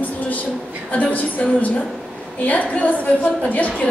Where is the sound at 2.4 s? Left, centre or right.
Left.